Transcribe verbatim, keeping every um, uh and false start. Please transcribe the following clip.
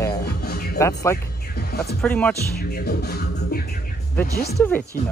That's like, that's pretty much the gist of it, you know.